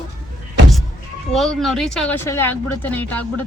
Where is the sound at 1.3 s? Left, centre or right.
Centre.